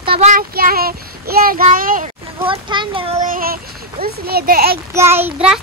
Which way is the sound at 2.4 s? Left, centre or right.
Centre.